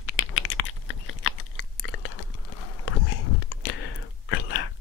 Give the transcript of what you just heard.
For me, relax.